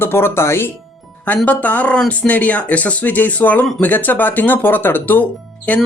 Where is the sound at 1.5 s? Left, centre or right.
Left.